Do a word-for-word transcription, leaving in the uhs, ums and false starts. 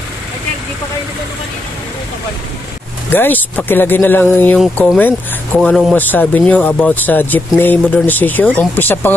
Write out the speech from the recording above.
Ay, sir, di pa kayo nagano kanina ng buta. Guys, pakilagay na lang yung comment kung anong masasabi nyo about sa jeepney modernization. Umpisa pa.